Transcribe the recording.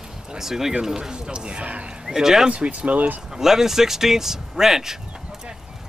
Let's see, let me get them in. Yeah. Hey, Jim. Sweet smell is? 11/16 wrench. Okay.